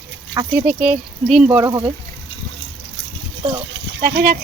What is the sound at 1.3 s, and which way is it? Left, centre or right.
Speech, centre.